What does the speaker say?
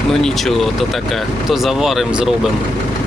Ну нічого, то таке, то заварим, зробимо.